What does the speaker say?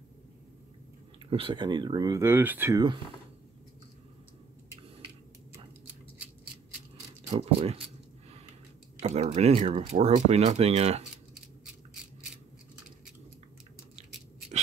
Looks like I need to remove those two. Hopefully. I've never been in here before. Hopefully nothing.